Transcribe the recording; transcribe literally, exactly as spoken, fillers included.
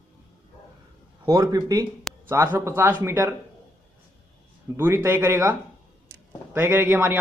चार सौ पचास, चार सौ पचास मीटर दूरी तय करेगा, तय करेगी हमारी।